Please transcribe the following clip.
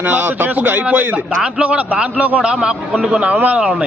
తప్పుగా అయిపోయింది. దాంట్లో కూడా మాకు కొన్ని కొన్ని అవమానాలు ఉన్నాయి.